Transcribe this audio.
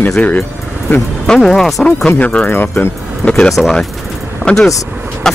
This area. I'm lost. I don't come here very often. Okay, that's a lie. I